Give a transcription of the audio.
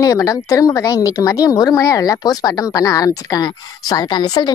நீதிமன்றம் திரும்ப பார்த்தா இன்னைக்கு மதியம் 1 மணி அளவில் போஸ்ட்மார்ட்டம் பண்ண ஆரம்பிச்சிருக்காங்க. ஸோ அதுக்கான ரிசல்ட்.